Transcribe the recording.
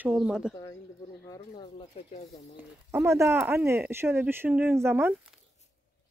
Olmadı. Daha şimdi bunun harıl harıl akacağı zaman yok. Ama daha anne şöyle düşündüğün zaman.